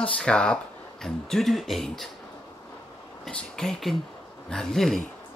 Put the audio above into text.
Schaap en Dudu Eend. En ze kijken naar Lily.